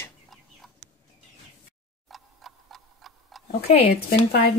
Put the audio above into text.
Okay, it's been 5